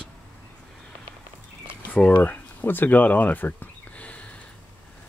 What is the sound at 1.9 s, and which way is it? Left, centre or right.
Speech, left.